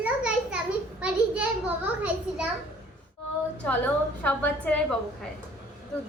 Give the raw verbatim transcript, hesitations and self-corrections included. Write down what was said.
Hello guys, আমি বাড়িতে বাবা খাইছিলাম। তো চলো, সব বাচ্চারাই বব খায়। তো।